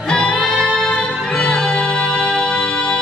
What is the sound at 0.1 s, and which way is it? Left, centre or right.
Music, centre.